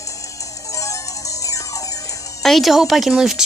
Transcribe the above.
I need to hope I can live.